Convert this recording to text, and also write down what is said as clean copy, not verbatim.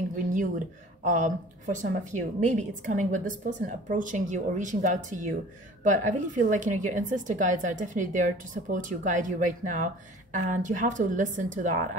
Renewed for some of you. Maybe it's coming with this person approaching you or reaching out to you. But I really feel like, you know, your ancestor guides are definitely there to support you, guide you right now. And you have to listen to that.